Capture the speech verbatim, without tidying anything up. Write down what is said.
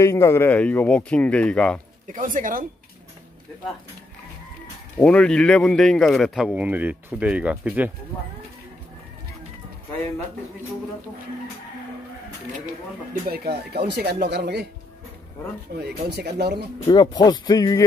인가 그래. 이거 working day가. Ikaunsi karon? 오늘 eleven day인가 그랬다고 오늘이 two day가. 그지? Kaya Martes may sobra to. Di ba ika ika-unsi ka adlaw karon lagi? Karon? Oh, ika-unsi ka adlaw ron no. 그러니까 first week.